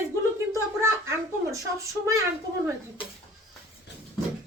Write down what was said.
এগুলো কিন্তু আপনারা আনকমন, সব সময় আনকমন হয়ে থাকে।